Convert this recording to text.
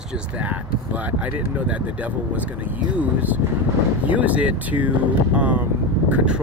Just that, but I didn't know that the devil was going to use it to control.